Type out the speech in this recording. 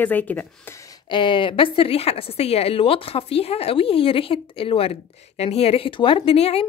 زي كده. بس الريحة الأساسية اللي واضحة فيها قوي هي ريحه الورد، يعني هي ريحه ورد ناعم.